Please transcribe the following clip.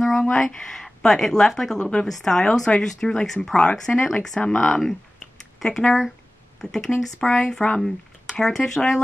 The wrong way, but it left like a little bit of a style, so I just threw like some products in it, like some thickener, the thickening spray from Hairitage that I